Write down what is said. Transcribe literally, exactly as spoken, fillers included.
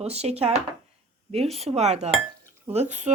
Toz şeker, bir su bardağı ılık su.